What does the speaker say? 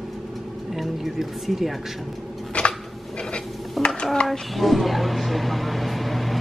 And you will see reaction. Oh my gosh.